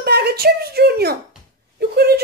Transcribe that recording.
Bag of chips, Junior. You could have.